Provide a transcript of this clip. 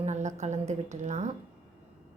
நல்லா கலந்து விட்டுடலாம்.